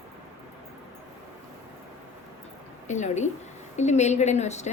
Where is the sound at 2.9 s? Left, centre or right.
Left.